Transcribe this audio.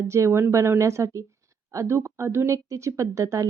जेवण बनवण्यासाठी आधुनिकतेची पद्धत आली.